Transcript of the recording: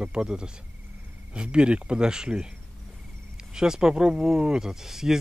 Под этот, в берег подошли. Сейчас попробую этот, съездить.